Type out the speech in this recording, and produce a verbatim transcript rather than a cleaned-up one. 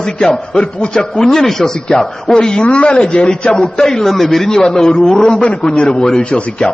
വിശ്വസിക്കാം, ഒരു പൂച്ച കുഞ്ഞിന് വിശ്വസിക്കാം, ഒരു ഇന്നലെ ജനിച്ച മുട്ടയിൽ നിന്ന് വിരിഞ്ഞു വന്ന ഒരു ഉറുമ്പിൻ കുഞ്ഞിന് പോലും വിശ്വസിക്കാം.